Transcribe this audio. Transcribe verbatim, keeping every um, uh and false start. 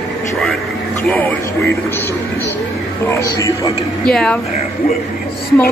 Trying to claw his way to the surface. I'll see if I can Yeah. halfway. Small.